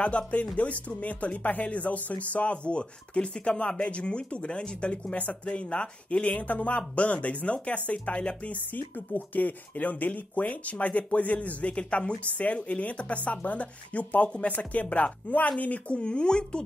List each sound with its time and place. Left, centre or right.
0.2 s speech: left
2.3 s speech: left
6.2 s speech: left
16.0 s speech: left